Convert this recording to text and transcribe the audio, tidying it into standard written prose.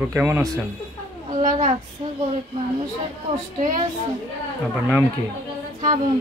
কেমন আছেন? আল্লাহ রাখছে, গরিব মানুষের কষ্টই আছে। আপনার নাম কি? শ্রাবণ।